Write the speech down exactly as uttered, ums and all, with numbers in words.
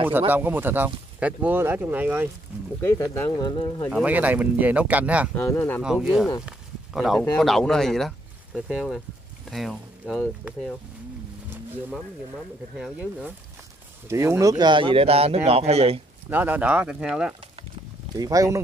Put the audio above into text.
Mua thịt không? Có mua thịt không? Thịt mua ở trong này rồi. Ừ. Một ký thịt đang mà nó hơi à, mấy cái này mình về nấu canh ha. Ờ, nó nằm xuống dưới nè. Có đậu, có đậu nữa hay gì đó. Thịt heo nè. Heo. Ừ, thịt heo. Dưa mắm, dưa mắm, thịt heo dưới nữa. Chị uống nước gì đây ta? Nước ngọt hay gì? Đó, đỏ đỏ thịt heo đó. Chị phải uống nước.